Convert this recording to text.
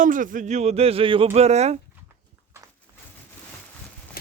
Же це діло, де же його бере.